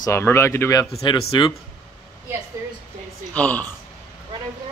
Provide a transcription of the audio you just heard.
Rebecca, do we have potato soup? Yes, there is potato soup. Right over there.